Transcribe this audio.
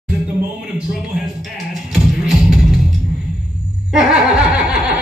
That the moment of trouble has passed.